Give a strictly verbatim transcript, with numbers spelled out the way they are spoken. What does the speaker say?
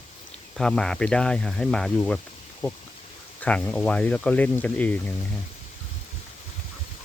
พาหมาไปได้ฮะให้หมาอยู่กับพวก ขังเอาไว้แล้วก็เล่นกันเองอย่างเงี้ยฮะ